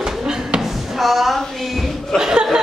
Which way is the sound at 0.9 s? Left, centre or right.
Centre.